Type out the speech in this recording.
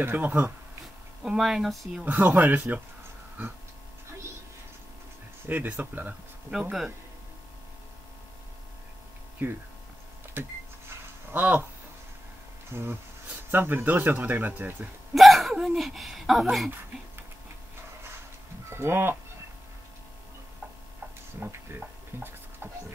100万。お前の塩。お前の塩。A でストップだな。 6。 9。はい。ああ。うん。3分でどうしても止めたくなっちゃうやつ。危ねえ。危ね。怖っ。ちょっと待って、建築作っとこう。